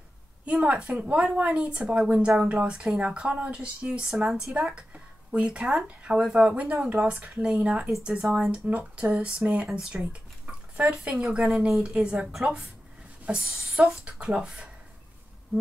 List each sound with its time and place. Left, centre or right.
0.5 s a woman's voice: centre
5.9 s a woman's voice: right
8.6 s a woman's voice: right
9.7 s speech: centre
10.8 s a woman's voice: centre